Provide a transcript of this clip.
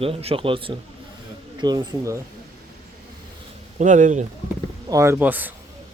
Uşaqlar üçün. Görünsün də. Bu nədir, Elvin? Airbus.